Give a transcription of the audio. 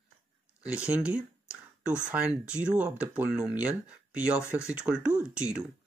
लिखेंगे to find zero of the polynomial p of x equal to 0।